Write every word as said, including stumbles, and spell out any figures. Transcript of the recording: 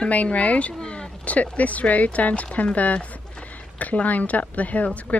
The main road, took this road down to Penberth, climbed up the hill to Griffith.